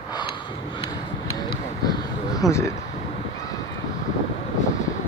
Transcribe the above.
What is it?